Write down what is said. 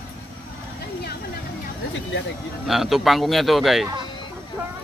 Nah, tuh panggungnya tuh, guys.